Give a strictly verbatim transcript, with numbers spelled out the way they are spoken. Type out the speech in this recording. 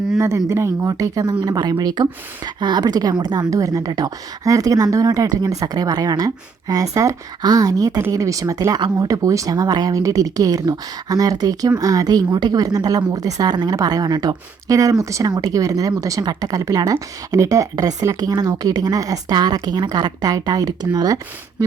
എന്തിനാ ഇങ്ങോട്ടേക്കെന്നിങ്ങനെ പറയുമ്പോഴേക്കും അപ്പോഴത്തേക്കും അങ്ങോട്ട് നന്ദു വരുന്നുണ്ട് കേട്ടോ. അന്നേരത്തേക്ക് നന്ദുവിനോട്ടായിട്ട് ഇങ്ങനെ സക്കറിയ പറയുവാണ്, സാർ ആ അനിയെ തല്ലിയതിന്റെ വിഷമത്തിൽ അങ്ങോട്ട് പോയി ക്ഷമ പറയാൻ വേണ്ടിയിട്ട് ഇരിക്കുകയായിരുന്നു. അന്നേരത്തേക്കും അതേ ഇങ്ങോട്ടേക്ക് വരുന്നുണ്ടല്ലോ മൂർത്തി സാർ എന്നിങ്ങനെ പറയുവാണ് കേട്ടോ. ഏതായാലും മുത്തശ്ശൻ അങ്ങോട്ടേക്ക് വരുന്നത്, മുത്തശ്ശൻ കട്ടക്കലിപ്പിലാണ്. എന്നിട്ട് ഡ്രസ്സിലൊക്കെ ഇങ്ങനെ നോക്കിയിട്ട് ഇങ്ങനെ സ്റ്റാറൊക്കെ ഇങ്ങനെ കറക്റ്റായിട്ടാണ് ഇരിക്കുന്നത്.